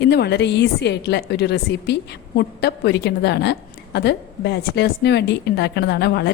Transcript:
ഇന്ന് വളരെ ഈസി ആയിട്ടുള്ള ഒരു റെസിപ്പി മുട്ട പൊരിക്കുന്നതാണ്. അത് ബാച്ചിലേഴ്സിന് വേണ്ടി ഉണ്ടാക്കുന്നതാണ്. വളരെ